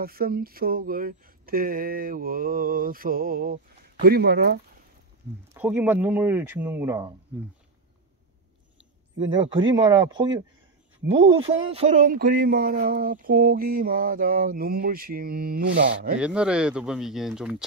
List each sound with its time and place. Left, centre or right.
0.0 s speech: right
5.5 s speech: centre
9.8 s speech: centre
11.4 s speech: right
16.2 s speech: centre